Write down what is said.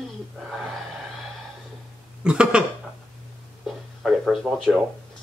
Okay, first of all, chill.